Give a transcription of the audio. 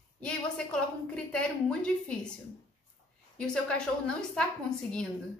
E aí você coloca um critério muito difícil e o seu cachorro não está conseguindo.